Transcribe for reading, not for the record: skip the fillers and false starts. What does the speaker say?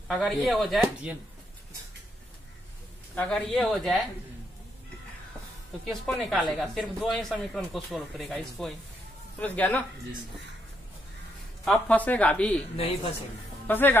अगर ये हो जाए, अगर ये हो जाए तो किसको निकालेगा? सिर्फ दो ही समीकरण को सोल्व करेगा, इसको ही। समझ गया ना? जी। अब फंसेगा भी नहीं फंसेगा। फंसेगा।